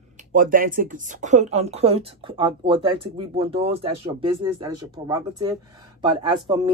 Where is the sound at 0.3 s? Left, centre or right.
Right.